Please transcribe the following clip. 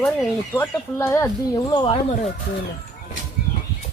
பாருங்க, எங்கள் தோட்டம் ஃபுல்லாகவே அது எவ்வளோ வாழை மரம் இருக்குன்னு.